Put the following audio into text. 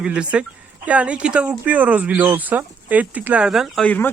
Bilirsek. Yani iki tavuk bir horoz bile olsa etliklerden ayırmak.